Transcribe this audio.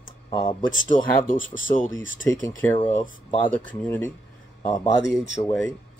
but still have those facilities taken care of by the community, by the HOA.